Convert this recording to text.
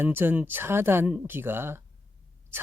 안전 차단기가.